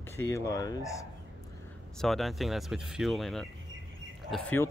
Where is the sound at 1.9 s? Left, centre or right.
Centre.